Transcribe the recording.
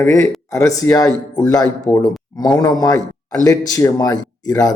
அரசியாய் உள்ளாய் போலும், மௌனமாய் அலட்சியமாய் இராதே.